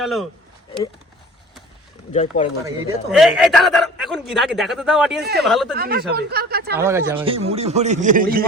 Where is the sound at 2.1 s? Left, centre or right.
Centre.